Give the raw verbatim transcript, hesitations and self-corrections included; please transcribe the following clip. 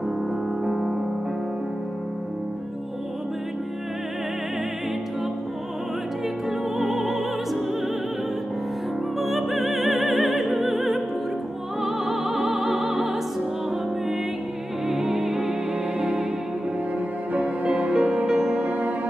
L'aube n'est ta porte est close, ma belle, pourquoi sommeiller?